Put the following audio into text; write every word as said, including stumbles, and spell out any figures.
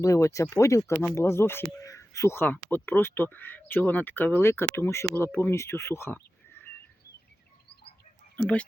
Особливо ця поділка, вона була зовсім суха. От просто чого вона така велика, тому що була повністю суха. Бачите,